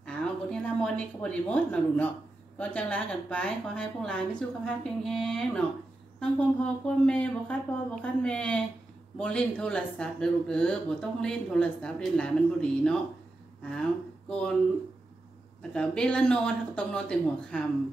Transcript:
เอาบทเรียนลามอนนี่ก็บ่ได้หมดเนาะลูกเนาะก็จังลากันไปขอให้พวกหลานมีสุขภาพแข็งแรงเนาะทั้งความพ่อความแม่บ่คัดพ่อบ่คัดแม่บ่เล่นโทรศัพท์เด้อลูกเด้อบ่ต้องเล่นโทรศัพท์เล่นหลายมันบ่ดีเนาะเอาก่อน แล้วก็เวลานอนเราก็ต้องนอนแต่หัวค่ำ